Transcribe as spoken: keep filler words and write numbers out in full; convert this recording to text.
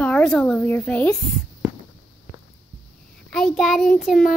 Scars all over your face. I got into my.